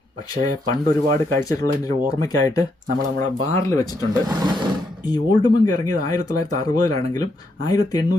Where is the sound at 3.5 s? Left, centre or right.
Centre.